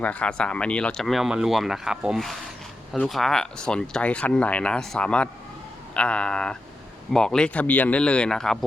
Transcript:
สาขา 3 อันนี้เราจะไม่เอามารวมนะครับผม ถ้าลูกค้าสนใจคันไหนนะ สามารถ บอกเลขทะเบียนได้เลยนะครับ